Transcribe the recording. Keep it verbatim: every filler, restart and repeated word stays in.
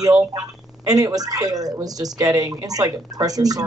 And it was clear it was just getting, it's like a pressure sore.